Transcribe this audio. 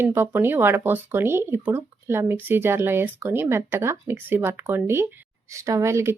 పప్పుని వడపోసుకొని ఇప్పుడు ఇలా మిక్సీ జార్లో వేసుకొని మెత్తగా మిక్సీ పట్టుకోండి. స్టవ్ వెలిగి.